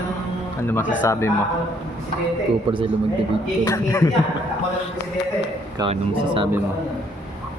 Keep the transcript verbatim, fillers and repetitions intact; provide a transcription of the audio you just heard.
Ano masasabi mo? Kupal sila mag-debate. Ikaw, ano masasabi mo?